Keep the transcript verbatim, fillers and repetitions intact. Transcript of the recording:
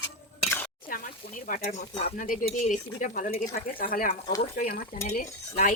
আমার পনির বাটার মশলা। আপনাদের যদি এই রেসিপিটা ভালো লেগে থাকে, তাহলে অবশ্যই আমার চ্যানেলে লাইক।